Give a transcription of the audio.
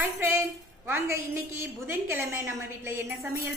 Hi friend, வாங்க இன்னைக்கு புதன்கிழமை நம்ம வீட்டில் என்ன சமையல்.